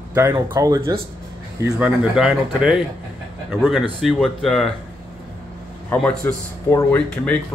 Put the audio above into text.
Dynocologist. He's running the dyno today, and we're going to see what how much this 408 can make